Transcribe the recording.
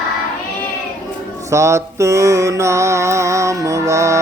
Satnam.